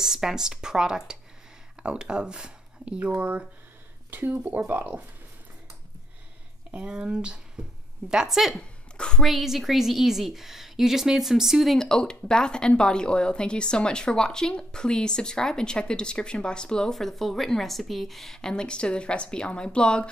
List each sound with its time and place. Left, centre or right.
0.0 s speech: centre; by 5.0 s right
6.7 s speech: centre
8.1 s a woman's voice: centre
8.5 s a sound: centre
9.2 s a woman's voice: centre; by 20.1 s left